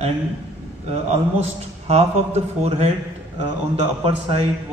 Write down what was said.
And almost half of the forehead on the upper side.